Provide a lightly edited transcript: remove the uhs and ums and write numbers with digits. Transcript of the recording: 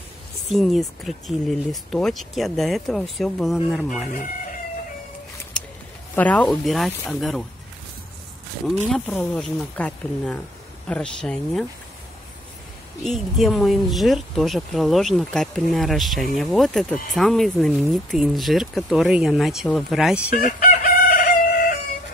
Синие скрутили листочки, а до этого все было нормально. Пора убирать огород. У меня проложено капельное орошение. И где мой инжир, тоже проложено капельное орошение. Вот этот самый знаменитый инжир, который я начала выращивать.